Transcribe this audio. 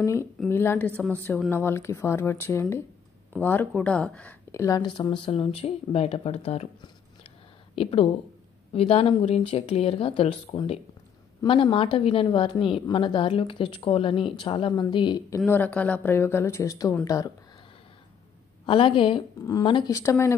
మీలాంటి సమస్య ఉన్న వాళ్ళకి ఫార్వర్డ్ చేయండి, వారు కూడా ఇలాంటి సమస్యల నుంచి బయటపడతారు. ఇప్పుడు విధానం గురించి క్లియర్గా తెలుసుకోండి. మన మాట వినని వారిని మన దారిలోకి తెచ్చుకోవాలని చాలామంది ఎన్నో రకాల ప్రయోగాలు చేస్తూ ఉంటారు. అలాగే మనకిష్టమైన